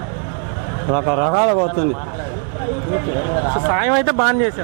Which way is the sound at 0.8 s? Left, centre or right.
Right.